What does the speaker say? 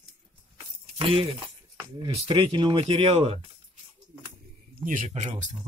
И строительного материала, ниже, пожалуйста.